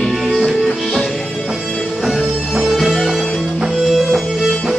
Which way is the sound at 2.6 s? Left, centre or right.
Centre.